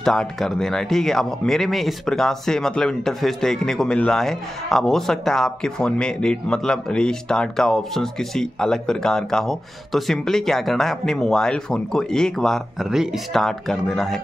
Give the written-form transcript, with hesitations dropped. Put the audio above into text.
Start कर देना है, ठीक है। अब मेरे में इस प्रकार से मतलब इंटरफेस देखने को मिल रहा है। अब हो सकता है आपके फ़ोन में मतलब रीस्टार्ट का ऑप्शन किसी अलग प्रकार का हो, तो सिंपली क्या करना है, अपने मोबाइल फ़ोन को एक बार रीस्टार्ट कर देना है।